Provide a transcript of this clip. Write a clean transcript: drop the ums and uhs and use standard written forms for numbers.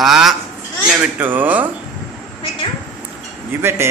हाँ, मैं बिट्टू जी बेटे।